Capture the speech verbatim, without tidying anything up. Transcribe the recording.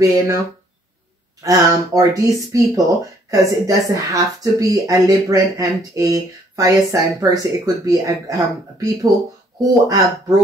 Been um, or these people, because it doesn't have to be a Libran and a fire sign person. It could be a, um, people who have broken.